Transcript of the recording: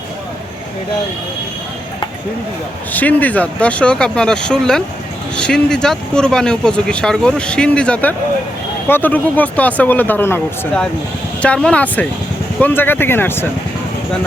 সিন্ধি জাত। দর্শক আপনারা শুনলেন, সিন্ধি জাত কুরবানি উপযোগী ষাঁড় গরু। সিন্ধি জাতের কতটুকু গোস্ত আছে বলে ধারণা করছেন? 4 মণ আছে। কোন জায়গা থেকে আসছেন?